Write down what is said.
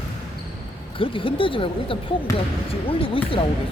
그렇게 흔들지 말고 일단 펴고 그냥 지금 올리고 있으라고 계속.